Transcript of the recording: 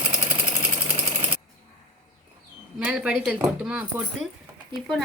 மேலே படித்தல் போட்டுமா? போட்டு இப்போ.